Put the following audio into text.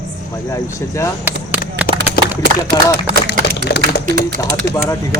माझ्या आयुष्याच्या नोकरीच्या काळात मी कमीत कमी 10 ते 12 ठिकाणी.